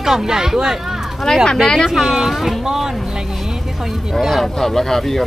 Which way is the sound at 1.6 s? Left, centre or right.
Centre.